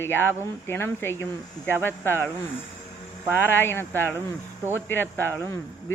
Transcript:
யாவும் தினம் செய்யும் ஜபத்தாலும் பாராயணத்தாலும் ஸ்தோத்திரத்தாலும்.